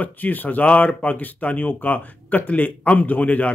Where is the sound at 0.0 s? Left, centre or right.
Left.